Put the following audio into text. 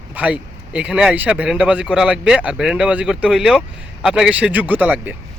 ভাই, এখানে আইসা ভেরেন্ডাবাজি করা লাগবে, আর ভেরেন্ডাবাজি করতে হইলেও আপনাকে সেই যোগ্যতা লাগবে।